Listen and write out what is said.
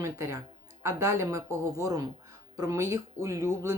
Коментарях. А далі ми поговоримо про моїх улюблених.